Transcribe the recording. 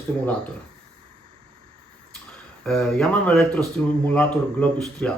Stymulator. Ja mam elektrostymulator Globus Triad.